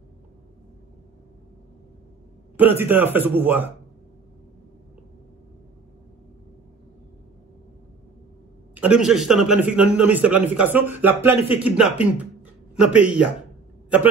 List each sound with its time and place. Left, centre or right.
2.5 s a man's voice: centre
8.7 s a man's voice: centre